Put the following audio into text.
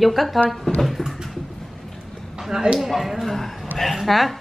Vô cất thôi. Hả?